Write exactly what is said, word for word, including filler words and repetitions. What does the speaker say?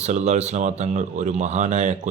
സല്ലല്ലാഹു അലൈഹി വസല്ലമ തങ്ങൾ ഒരു മഹാനായ.